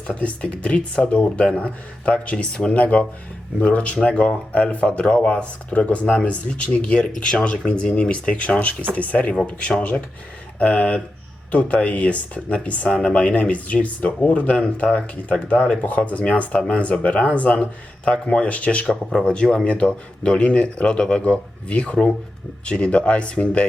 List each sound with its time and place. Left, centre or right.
0.1 s speech: left
10.6 s speech: left
18.9 s speech: centre